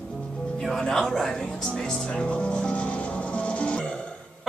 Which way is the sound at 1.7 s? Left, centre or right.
Centre.